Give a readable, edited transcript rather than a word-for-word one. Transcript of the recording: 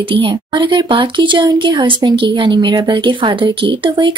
हैं। और अगर बात की जाए उनके हस्बैंड की यानी मिराबेल के फादर की, तो वो एक